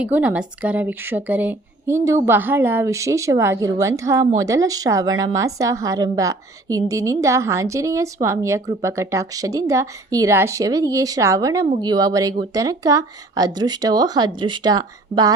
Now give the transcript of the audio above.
ಎಲ್ಲರಿಗೂ ನಮಸ್ಕಾರ ವೀಕ್ಷಕರೇ. ಇಂದು ಬಹಳ ವಿಶೇಷವಾಗಿರುವಂತಹ ಮೊದಲ ಶ್ರಾವಣ ಮಾಸ ಆರಂಭ. ಇಂದಿನಿಂದ ಆಂಜನೇಯ ಸ್ವಾಮಿಯ ಕೃಪಾ ಕಟಾಕ್ಷದಿಂದ ಈ ರಾಶಿಯವರಿಗೆ ಶ್ರಾವಣ ಮುಗಿಯುವವರೆಗೂ ತನಕ ಅದೃಷ್ಟವೋ ಅದೃಷ್ಟ.